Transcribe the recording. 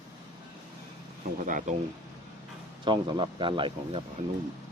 ทำความสะอาดตรง ช่องสำหรับการไหลของน้ำยาปรับผ้านุ่ม